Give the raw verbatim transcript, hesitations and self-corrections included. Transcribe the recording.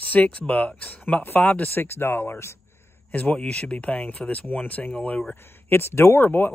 Six bucks, about five to six dollars is what you should be paying for this one single lure. It's durable.